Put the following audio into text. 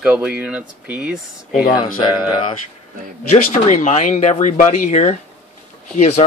Scoville units piece. Hold on a second, Josh. Just to remind everybody here, he has